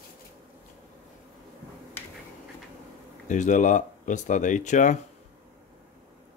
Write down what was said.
Deci de la ăsta de aici.